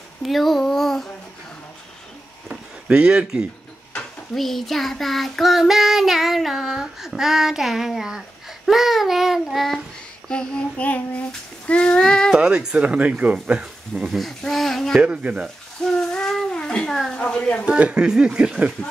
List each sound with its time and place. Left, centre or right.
0.2 s child singing: centre
2.4 s a sound: centre
4.4 s child singing: centre
10.3 s child singing: centre
12.4 s speech: centre
13.9 s child singing: centre
15.0 s speech: centre
15.8 s a sound: centre
17.1 s child singing: centre
17.6 s speech: centre